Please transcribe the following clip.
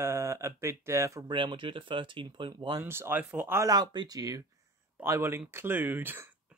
A bid there from Real Madrid at 13.1. So I thought I'll outbid you, but I will include.